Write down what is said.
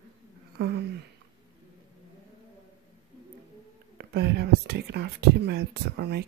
But I was taken off two meds that were making